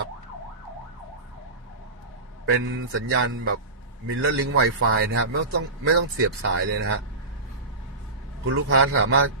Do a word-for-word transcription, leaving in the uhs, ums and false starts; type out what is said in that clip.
เป็นสัญญาณแบบ Mirror Link Wi-Fi นะฮะไม่ต้องไม่ต้องเสียบสายเลยนะฮะ คุณลูกค้าสามารถ